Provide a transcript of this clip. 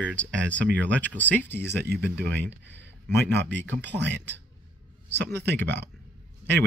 As some of your electrical safeties that you've been doing might not be compliant. Something to think about. Anyway.